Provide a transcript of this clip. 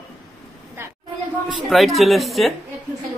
Sprite চলে এসছে।